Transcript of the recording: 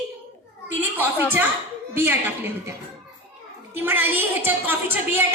तिने कॉफीच्या बिया टाकल्या होत्या. ती म्हणाली, ह्याच्यात कॉफीच्या बिया.